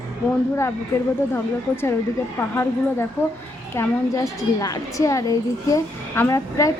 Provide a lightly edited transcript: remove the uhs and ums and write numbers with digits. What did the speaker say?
বন্ধুরা, বুকের ভেতর ধকধক করছে। আর ওইদিকে পাহাড়গুলো দেখো কেমন জাস্ট লাগছে। আর এইদিকে আমরা প্রায়